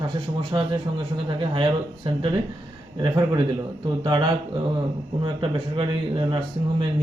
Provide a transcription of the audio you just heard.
শ্বাসের সমস্যা আছে, সঙ্গে সঙ্গে তাকে হায়ার সেন্টারে রেফার করে দিল। তো তারা কোনো একটা বেসরকারি নার্সিংহোমে।